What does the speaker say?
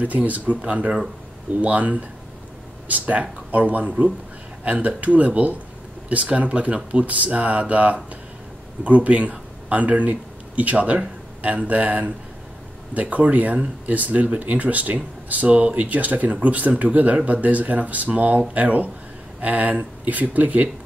Everything is grouped under one stack or one group, and the toolable is kind of like, you know, puts the grouping underneath each other. And then the accordion is a little bit interesting, so it just like, you know, groups them together, but there's a kind of small arrow, and if you click it,